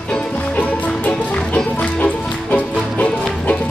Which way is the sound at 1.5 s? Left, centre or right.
Left.